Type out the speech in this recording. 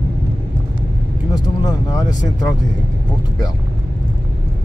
Aqui nós estamos na área central de Porto Belo.